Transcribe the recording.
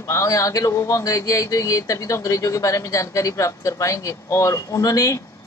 यहाँ के लोगों को अंग्रेजी आई तो ये तभी तो अंग्रेजों के बारे में जानकारी प्राप्त कर पाएंगे। और उन्होंने।